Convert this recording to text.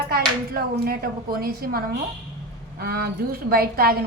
కాయలు ఇంట్లో ఉండేటప్పుడు కొనేసి మనము జ్యూస్ బయట తాగిన.